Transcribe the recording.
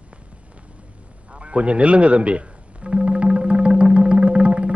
கொஞ்சம் நில்லுங்க தம்பி.